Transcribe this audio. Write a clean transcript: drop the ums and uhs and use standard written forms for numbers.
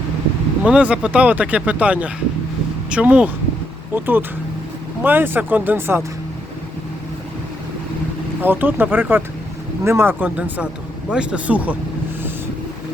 Мене запитали таке питання. Чому отут мається конденсат, а отут, наприклад, нема конденсату. Бачите, сухо.